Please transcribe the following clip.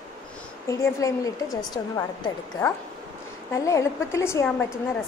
Medium ഫ്ലെയിമിലിട്ട് just ഒന്ന് വറുത്തെടുക്കുക. നല്ല എളുപ്പത്തിൽ ചെയ്യാൻ പറ്റുന്ന.